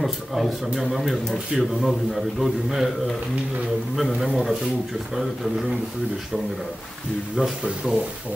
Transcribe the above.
Ali sam ja namjerno htio da novinari dođu, ne, mene ne morate uopće stavljati, ali želim da se vidi što oni rade i zašto je to.